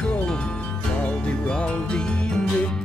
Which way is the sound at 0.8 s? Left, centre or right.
Left.